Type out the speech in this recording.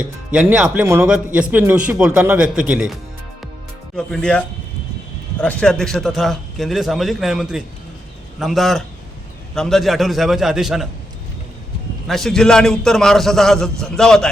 यांनी आपले मनोगत SPN न्यूजशी बोलताना व्यक्त केले. ऑफ इंडिया राष्ट्रीय अध्यक्ष तथा केंद्रीय सामाजिक न्यायमंत्री नामदार रामदासजी आठवले साहेबांच्या आदेशानं नाशिक जिल्हा आणि उत्तर महाराष्ट्राचा हा झंझावात आहे.